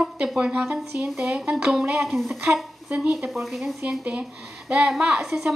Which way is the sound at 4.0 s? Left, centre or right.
Centre.